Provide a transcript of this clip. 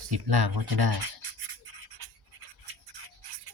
10 ล่างก็จะได้